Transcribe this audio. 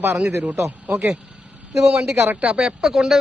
പറഞ്ഞു തരും കേട്ടോ. ഓക്കെ, ഇതിപ്പോൾ വണ്ടി കറക്റ്റ്. അപ്പോൾ എപ്പോൾ കൊണ്ട്